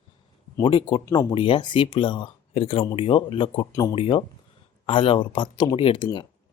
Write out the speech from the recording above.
முடி கொட்டின முடியை, சீப்பில் இருக்கிற முடியோ இல்லை கொட்டின முடியோ, அதில் ஒரு 10 முடி எடுத்துங்க.